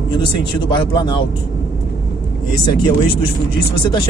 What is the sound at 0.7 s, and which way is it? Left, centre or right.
Speech, centre.